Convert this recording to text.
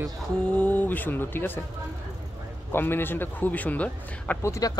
খুবই সুন্দর, ঠিক আছে, কম্বিনেশনটা খুবই সুন্দর। আর প্রতিটা।